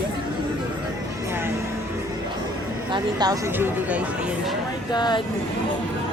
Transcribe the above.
Yan. Daming tao sa JD, guys. Ayan siya. Oh my God.